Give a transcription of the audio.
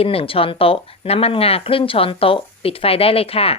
1 ช้อนโต๊ะ น้ำมันงาครึ่งช้อนโต๊ะ ปิดไฟได้เลยค่ะ